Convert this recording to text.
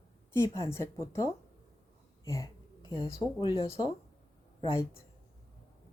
deep한 색부터 예, 계속 올려서 light.